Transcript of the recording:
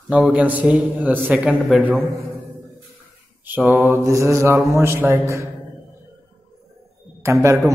Now we can see the second bedroom. So this is almost like compared to